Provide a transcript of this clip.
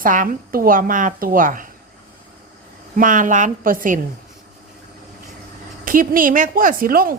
3 ตัวมาตัว มาล้านเปอร์เซ็นต์ คลิปนี้แม่ครัวสิลง